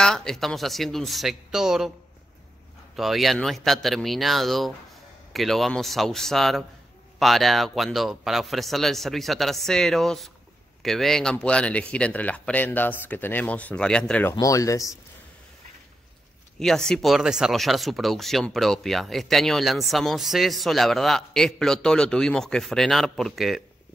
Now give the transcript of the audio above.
Estamos haciendo un sector, todavía no está terminado, que lo vamos a usar para ofrecerle el servicio a terceros, que vengan, puedan elegir entre las prendas que tenemos, en realidad entre los moldes, y así poder desarrollar su producción propia. Este año lanzamos eso, la verdad explotó, lo tuvimos que frenar porque